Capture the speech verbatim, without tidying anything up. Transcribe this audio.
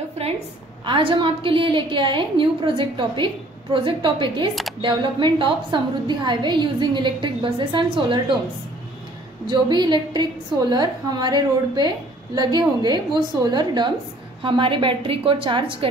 Friends, आज हम आपके लिए लेके आए new project topic. Project topic is development of Samruddhi Highway using electric buses and solar domes. जो भी इलेक्ट्रिक सोलर हमारे रोड पे लगे होंगे, वो सोलर डोम्स हमारे बैटरी को चार्ज।